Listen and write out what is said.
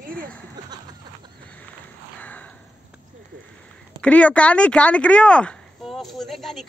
Κρύο κάνει, κάνει κρύο. Όχι, δεν κάνει.